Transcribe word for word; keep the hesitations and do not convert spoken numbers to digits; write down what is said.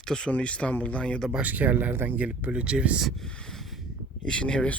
Hafta sonu İstanbul'dan ya da başka yerlerden gelip böyle ceviz işin heves.